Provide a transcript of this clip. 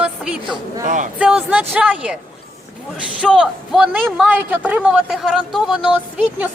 Освіту. Це означає, що вони мають отримувати гарантовану освітню.